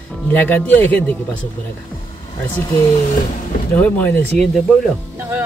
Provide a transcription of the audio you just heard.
Y la cantidad de gente que pasó por acá. Así que nos vemos en el siguiente pueblo. Nos vemos.